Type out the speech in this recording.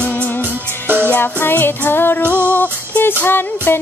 อยากให้เธอรู้ที่ฉันเป็น